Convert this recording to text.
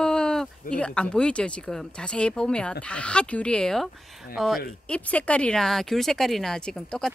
이게 안 보이죠 지금? 자세히 보면 다 귤이에요. 네, 귤. 잎 색깔이나 귤 색깔이나 지금 똑같.